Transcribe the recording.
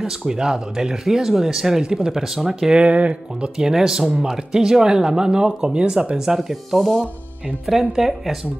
Cuidado del riesgo de ser el tipo de persona que cuando tienes un martillo en la mano comienza a pensar que todo enfrente es un